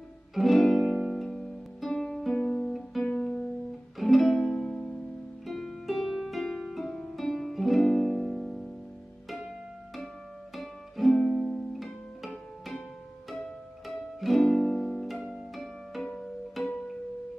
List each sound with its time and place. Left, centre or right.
0.3 s music: centre
2.3 s music: left
4.0 s music: centre
10.5 s music: centre
13.8 s music: centre
15.3 s harp: centre
16.0 s music: centre
16.6 s music: centre